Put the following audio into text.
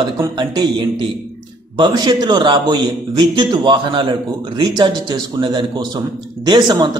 పథకం అంటే ఏంటి? భవిష్యత్తులో రాబోయే విద్యుత్ వాహనాలకు రీఛార్జ్ చేసుకునే దానికోసం దేశమంతటా.